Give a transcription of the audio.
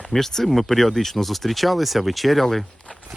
Між цим ми періодично зустрічалися, вечеряли.